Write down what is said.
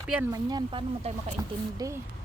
European man yan. Paano mo tayo makaintindi?